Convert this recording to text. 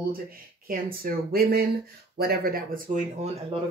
Cancer women, whatever that was going on. A lot of